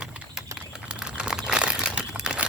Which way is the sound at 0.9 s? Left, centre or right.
Centre.